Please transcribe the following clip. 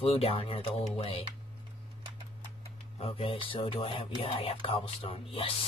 Flew down here the whole way. Okay, so do I have... Yeah, I have cobblestone. Yes.